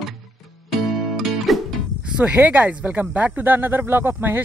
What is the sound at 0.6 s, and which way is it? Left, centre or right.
Music, centre.